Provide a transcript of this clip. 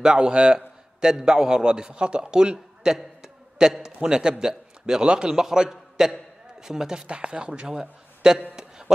تتبعها الرادفة، خطأ. قل تت تت، هنا تبدأ بإغلاق المخرج تت، ثم تفتح فيخرج هواء تت.